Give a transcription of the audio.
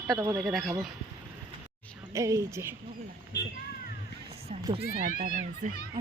তোমাদেরকে দেখাবো। এই যে তোর স্যার দাঁড়ায় আছে।